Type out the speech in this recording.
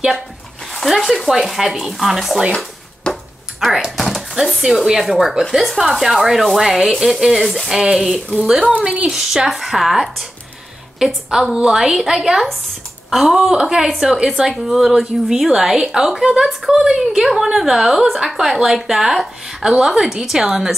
Yep, it's actually quite heavy, honestly. All right, let's see what we have to work with. This popped out right away. It is a little mini chef hat. It's a light, I guess. Oh, okay, so it's like the little UV light. Okay, that's cool that you can get one of those. I quite like that. I love the detail in this.